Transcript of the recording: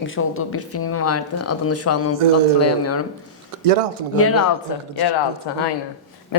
Olduğu bir filmi vardı. Adını şu an hatırlayamıyorum. Yeraltı galiba. Yeraltı, Yeraltı, aynen.